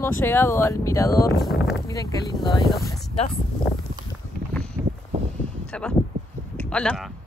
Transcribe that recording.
Hemos llegado al mirador. Miren qué lindo, hay dos mesitas. Se va. Hola.